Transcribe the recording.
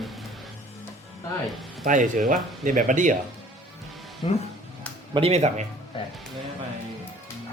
ได้ ตายเฉยๆวะเรียนแบบบัดดี้เหรอ บัดดี้ไม่สับไง แต่ แม่ไป